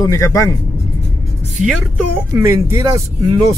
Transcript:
Nikapan. Cierto, mentiras, no.